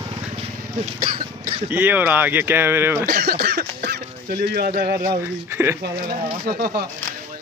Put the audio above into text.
ये और आ गया कैमरे में। चलिए ये आधा कर रहा होगी।